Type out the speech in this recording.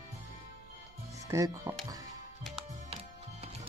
Scarecrow.